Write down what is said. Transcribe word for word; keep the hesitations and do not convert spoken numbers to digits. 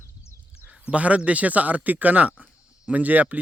भारत देशाचा आर्थिक कणा म्हणजे आपली.